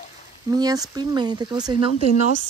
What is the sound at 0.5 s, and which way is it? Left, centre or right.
Speech, centre.